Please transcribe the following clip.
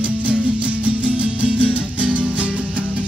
(no speech)